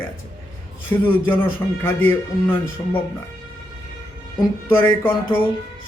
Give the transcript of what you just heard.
আছে। শুধু জনসংখ্যা দিয়ে উন্নয়ন সম্ভব নয়। উত্তরে কণ্ঠ।